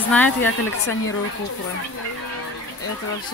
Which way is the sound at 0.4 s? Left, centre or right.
Left.